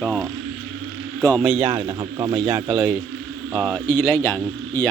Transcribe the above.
ก็ไม่ยากนะครับ ก็ไม่ยากก็เลย อีกอย่าง